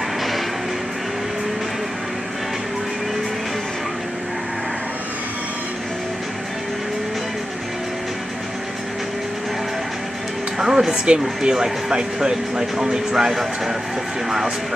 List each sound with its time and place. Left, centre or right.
10.6 s speech: centre
13.1 s speech: centre